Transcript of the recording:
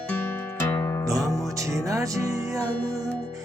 너무 진하지 않은.